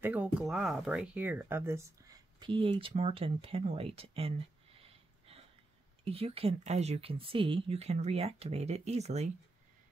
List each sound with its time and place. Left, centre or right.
0.0 s speech: centre; by 4.4 s right
4.8 s wheeze: right
6.0 s speech: right